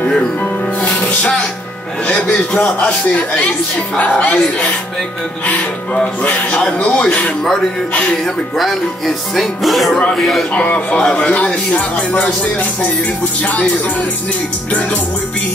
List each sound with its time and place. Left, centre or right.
0.8 s music: centre
2.3 s speech: centre
6.2 s speech: left
8.5 s speech: centre
10.5 s speech: left
13.4 s speech: left